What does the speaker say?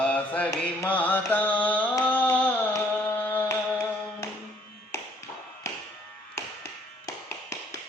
Vasavi Mata.